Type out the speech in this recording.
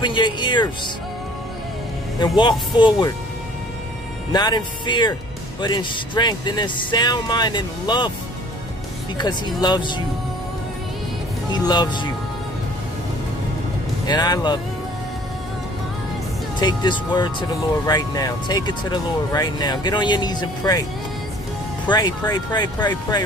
Open your ears and walk forward. Not in fear, but in strength and in sound mind and love. Because he loves you. He loves you. And I love you. Take this word to the Lord right now. Take it to the Lord right now. Get on your knees and pray. Pray, pray, pray, pray, pray.